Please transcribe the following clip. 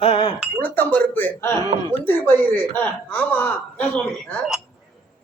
உளுத்தம் பருப்பு, முந்திரி பயிறு. ஆமா. ஏன் சுவாமி? ஆ?